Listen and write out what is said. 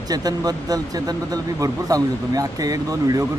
चेतनबद्दल मी भरपूर सांगू शकतो. मी अख्खे एक दोन व्हिडिओ करू.